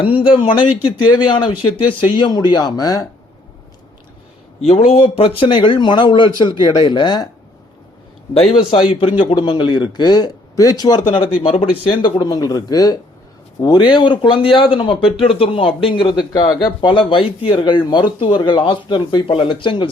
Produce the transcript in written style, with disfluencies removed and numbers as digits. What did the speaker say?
அந்த மனைவிக்கு தேவையான விஷயத்தையே செய்ய முடியாம எவ்வளவோ பிரச்சனைகள், மன உளைச்சலுக்கு இடையில டைவர்ஸ் ஆகி பிரிஞ்ச குடும்பங்கள் இருக்கு. பேச்சுவார்த்தை நடத்தி மறுபடி சேர்ந்த குடும்பங்கள் இருக்கு. ஒரே ஒரு குழந்தையாவது நம்ம பெற்றெடுத்துடணும் அப்படிங்கிறதுக்காக பல வைத்தியர்கள், மருத்துவர்கள், ஹாஸ்பிட்டல் போய் பல லட்சங்கள்.